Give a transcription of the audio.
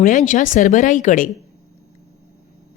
पाहुण्यांच्या सरबराईकडे.